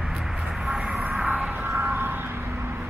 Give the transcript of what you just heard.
(no speech)